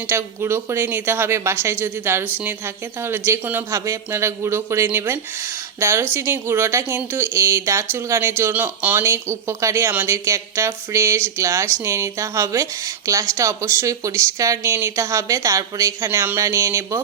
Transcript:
গুঁড়ো করে নিতে হবে। বাসায় যদি দারুচিনি থাকে তাহলে যে কোনোভাবে আপনারা গুঁড়ো করে নেবেন। দারুচিনি গুঁড়োটা কিন্তু এই দাঁত চুলকানির জন্য অনেক উপকারী। আমাদেরকে একটা ফ্রেশ গ্লাস নিয়ে নিতে হবে। গ্লাসটা অবশ্যই পরিষ্কার নিয়ে নিতে হবে। তারপরে এখানে আমরা নিয়ে নেব।